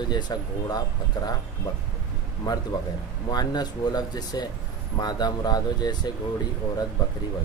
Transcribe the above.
जैसा घोड़ा, बकरा, मर्द वगैरह। मुअन्नस वो लफ्ज़ जिससे मादा मुराद हो, जैसे घोड़ी, औरत, बकरी वगैरह।